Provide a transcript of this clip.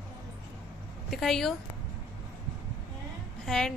दिखाइयो। Hand.